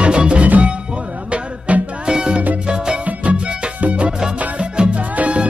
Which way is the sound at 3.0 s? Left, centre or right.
Right.